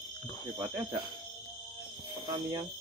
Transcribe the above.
Hebatnya ada pertanian.